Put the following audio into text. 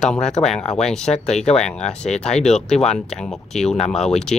Tông ra các bạn quan sát kỹ các bạn sẽ thấy được cái van chặn một chiều nằm ở vị trí.